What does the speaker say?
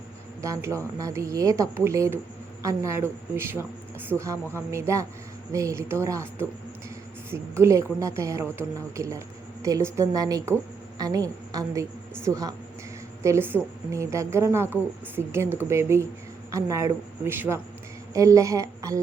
దాంట్లో నాది ఏ తప్పు లేదు అన్నాడు విశ్వ సుహా మొహం మీద వేలితో రాస్తూ. సిగ్గు లేకుండా తయారవుతున్నావు కిల్లర్, తెలుస్తుందా నీకు అని అంది సుహ. తెలుసు, నీ దగ్గర నాకు సిగ్గెందుకు బేబీ అన్నాడు విశ్వ. ఎల్లెహె.